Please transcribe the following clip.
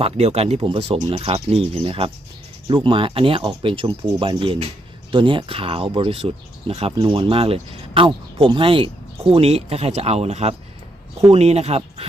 ฝักเดียวกันที่ผมผสมนะครับ นี่เห็นไหมครับ ลูกไม้อันนี้ออกเป็นชมพูบานเย็น ตัวนี้ขาวบริสุทธิ์นะครับ นวลมากเลย เอ้าผมให้คู่นี้ถ้าใครจะเอานะครับ คู่นี้นะครับ